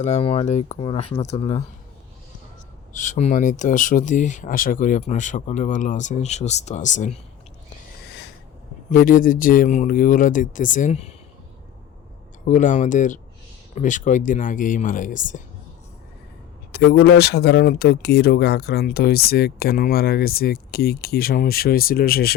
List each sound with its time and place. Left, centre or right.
0.0 s speech: left
2.9 s speech: left
8.9 s speech: left
12.5 s speech: left
16.7 s speech: left